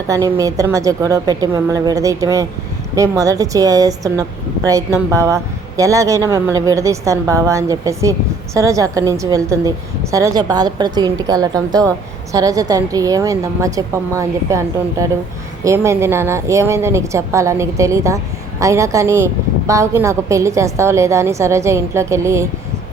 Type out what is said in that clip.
కానీ మీ ఇద్దరి మధ్య గొడవ పెట్టి మిమ్మల్ని విడదీయటమే నేను మొదట చేస్తున్న ప్రయత్నం బావా. ఎలాగైనా మిమ్మల్ని విడదీస్తాను బావా అని చెప్పేసి సరోజ అక్కడి నుంచి వెళ్తుంది. సరోజ బాధపడుతూ ఇంటికి వెళ్ళటంతో సరోజ తండ్రి ఏమైందమ్మా చెప్పమ్మా అని చెప్పి అంటూ ఉంటాడు. ఏమైంది నాన్న? ఏమైందో నీకు చెప్పాలా? నీకు తెలీదా? అయినా కానీ బావకి నాకు పెళ్లి చేస్తావా లేదా అని సరోజ ఇంట్లోకి వెళ్ళి.